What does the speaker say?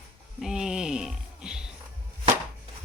นี่